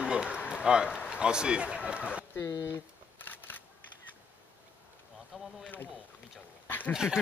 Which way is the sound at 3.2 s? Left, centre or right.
Left.